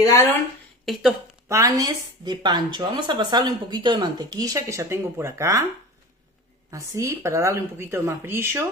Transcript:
Quedaron estos panes de pancho. Vamos a pasarle un poquito de mantequilla que ya tengo por acá. Así, para darle un poquito más brillo.